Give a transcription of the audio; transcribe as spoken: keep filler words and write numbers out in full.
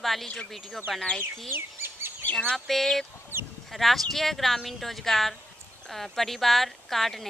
वाली जो वीडियो बनाई थी, यहाँ पे राष्ट्रीय ग्रामीण रोजगार परिवार कार्ड।